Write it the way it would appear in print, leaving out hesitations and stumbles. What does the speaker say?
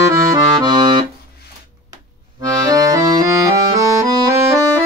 (no speech)